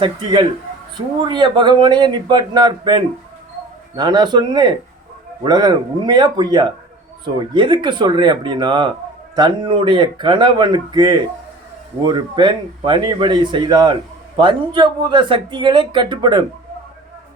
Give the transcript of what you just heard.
சக்திகள் சூரிய பகவானையே நிப்பாட்டினார் பெண். நானா சொன்னேன்? உலகம் உண்மையா பொய்யா? ஸோ எதுக்கு சொல்கிறேன் அப்படின்னா, தன்னுடைய கணவனுக்கு ஒரு பெண் பணிவிடை செய்தால் பஞ்சபூத சக்திகளே கட்டுப்படும்.